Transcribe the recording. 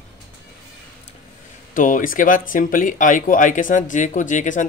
तो इसके बाद सिंपली I को आई के साथ, जे को जे के साथ।